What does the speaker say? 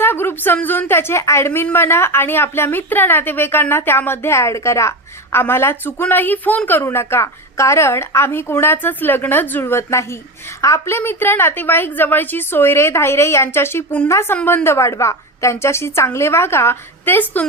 Group समजून त्याचे admin बना आणि आपल्या मित्र नातेवाईकांना त्यामध्ये ॲड करा. आम्हाला चुकूनही फोन करू नका, कारण आम्ही कोणाचंच लग्न जुळवत नाही. आपले मित्र, नातेवाईक, जवळची सोयरे धायरे यांच्याशी पुन्हा संबंध वाढवा, त्यांच्याशी चांगले वागा, तेच.